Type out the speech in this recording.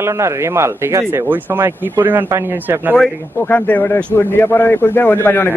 না রেমাল, ঠিক আছে, ওই সময় কি পরিমাণ পানি হয়েছে আপনাদের? ওখান থেকে ওটা নিয়ে পড়ার পানি অনেক।